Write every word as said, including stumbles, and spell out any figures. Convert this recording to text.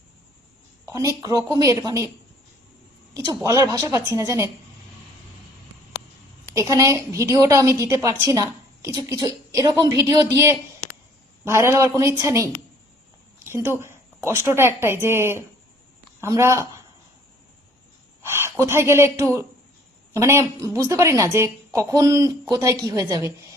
অনেক রকমের, মানে কিছু বলার ভাষা পাচ্ছি না জানেন। এখানে ভিডিওটা আমি দিতে পারছি না, কিছু কিছু এরকম ভিডিও দিয়ে ভাইরাল হওয়ার কোনো ইচ্ছা নেই, কিন্তু কষ্টটা একটাই যে আমরা কোথায় গেলে একটু মানে বুঝতে পারি না যে কখন কোথায় কি হয়ে যাবে।